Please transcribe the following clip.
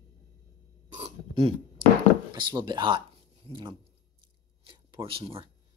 That's a little bit hot. I'm gonna pour some more.